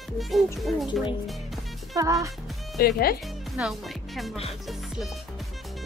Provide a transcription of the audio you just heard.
Are you okay? No, my camera just slipped.